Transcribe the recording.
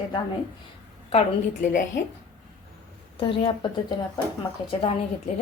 दाणे काढून घेतलेले आहेत. तर या पद्धतीने आपण मक्याचे दाणे घेतलेले.